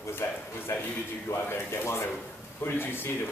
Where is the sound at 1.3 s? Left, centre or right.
Left.